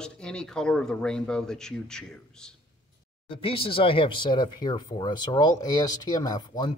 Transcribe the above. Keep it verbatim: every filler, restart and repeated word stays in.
Any color of the rainbow that you choose. The pieces I have set up here for us are all A S T M F one.